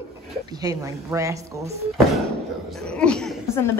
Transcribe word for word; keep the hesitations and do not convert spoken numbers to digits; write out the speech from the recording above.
Behaving like rascals. What's in the